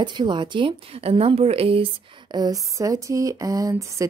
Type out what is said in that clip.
At Filati, a number is 30 and